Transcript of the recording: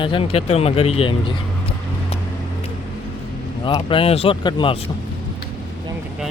છે ને ખેતરમાં ગરી જાય એમ છે. આપણે અહીંયા શોર્ટકટ મારશું, કેમ કે.